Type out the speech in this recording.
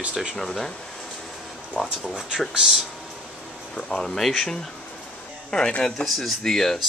Station over there. Lots of electrics for automation. All right, now this is the